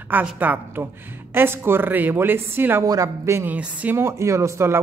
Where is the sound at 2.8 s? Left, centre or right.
Right.